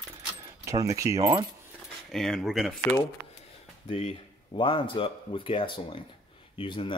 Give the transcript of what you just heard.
Turn the key on, and we're going to fill the lines up with gasoline using